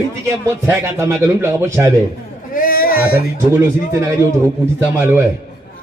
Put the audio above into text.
Itse ke botsheka tsamaya ke lo dula ka botjhabela. A sa dithokolosi di tsena ka ditoropong di tsamaya le wena.